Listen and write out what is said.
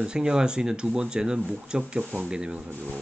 생략할 수 있는 두 번째는 목적격 관계대명사죠.